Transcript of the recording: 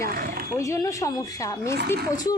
না, ওই জন্য সমস্যা। মেজদি প্রচুর।